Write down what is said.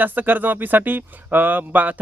जास्त कर्जमाफीसाठी.